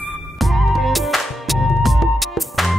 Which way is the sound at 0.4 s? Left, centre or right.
Centre.